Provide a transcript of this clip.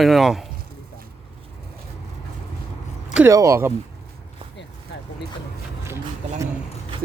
เนาะ คือเดี๋ยวออกครับ เนี่ยถ่ายพวกลิฟต์กันผมกำลัง